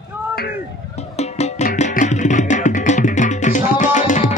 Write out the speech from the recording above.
شاباش۔